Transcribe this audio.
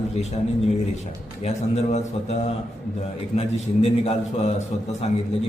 रेषा आणि निळी रेषा या संदर्भात स्वतः एकनाथजी शिंदेंनी काल स्वतः सांगितलं की.